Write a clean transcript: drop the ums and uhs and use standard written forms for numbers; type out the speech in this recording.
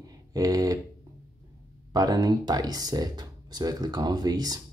parentais, certo? Você vai clicar uma vez.